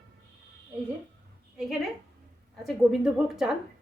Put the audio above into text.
এই যে এইখানে আছে গোবিন্দভোগ চাল।